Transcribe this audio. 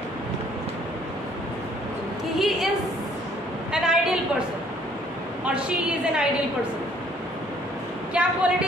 कि he is an ideal person और she is an ideal person. क्या quality?